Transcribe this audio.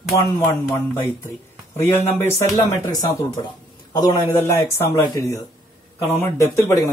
1 1 1/3. Real numbers എല്ലാം മെട്രിക്സിനകത്ത് ഉൾപ്പെടാം. അതുകൊണ്ടാണ് ഇതെല്ലാം എക്സാമ്പിൾ ആയിട്ട് എഴുതിയത്. കാരണം നമ്മൾ ഡെപ്തിൽ പഠിക്കണം.